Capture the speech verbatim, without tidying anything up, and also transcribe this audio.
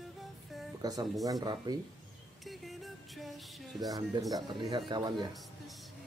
Bekas sambungan rapi, sudah hampir nggak terlihat kawan ya.